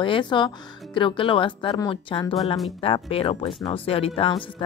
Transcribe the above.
Eso creo que lo va a estar mochando a la mitad, pero pues no sé, ahorita vamos a estar.